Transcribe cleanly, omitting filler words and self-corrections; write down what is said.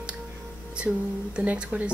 To the next chord is